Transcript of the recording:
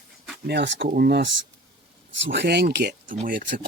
М'яско у нас сухеньке, тому як це.